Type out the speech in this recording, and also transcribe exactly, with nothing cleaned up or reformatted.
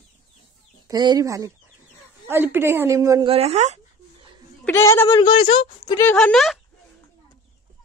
फेरि फाले। अहिले पिटाइ खाने मन गरे। हा, पिटाइ खान मन गरेछु, पिटाइ खान।